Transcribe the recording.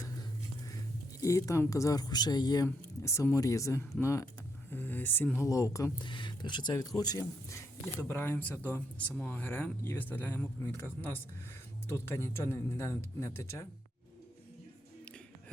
І там зверху ще є саморізи на 7 головка. Так що це відкручуємо і добираємося до самого ГРМ і виставляємо по мітках. У нас тут нічого ніде не тече.